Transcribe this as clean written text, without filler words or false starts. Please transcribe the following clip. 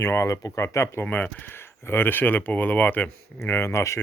Але поки тепло, ми вирішили повиливати наші.